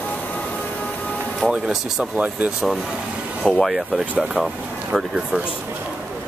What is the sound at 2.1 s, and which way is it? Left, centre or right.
Speech, right.